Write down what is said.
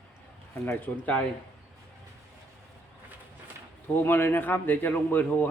ท่านใดสนใจ โทรมาเลยนะครับ เดี๋ยวจะลงเบอร์โทร